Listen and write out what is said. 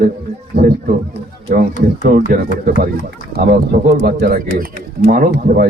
শ্রেষ্ঠ এবং শ্রেষ্ঠ যেন করতে পারি। আমরা সকল বাচ্চারাকে মানব সেবায়।